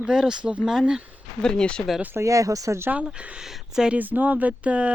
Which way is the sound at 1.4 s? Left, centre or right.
Centre.